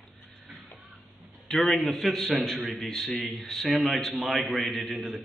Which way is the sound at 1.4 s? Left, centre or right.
Centre.